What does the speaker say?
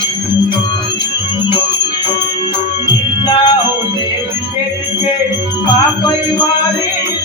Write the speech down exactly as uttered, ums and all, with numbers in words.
निंदा होते तिथे तिथे, पापैवारी.